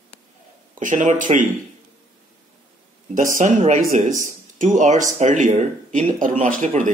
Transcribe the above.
Question number 3. The sun rises 2 hours earlier in Arunachal Pradesh.